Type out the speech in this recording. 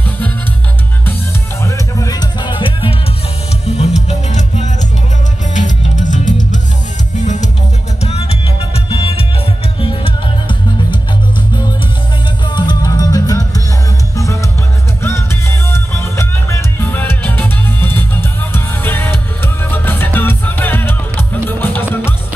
A ver, chaparrito, zapateale.